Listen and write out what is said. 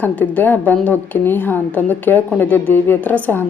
ಅಂತಿದ್ದೆ, ಬಂದು ಹೊಕ್ಕಿನಿ ಅಂತಂದು ಕೇಳ್ಕೊಂಡಿದ್ದೆ ದೇವಿ ಹತ್ರ. ಸೊ.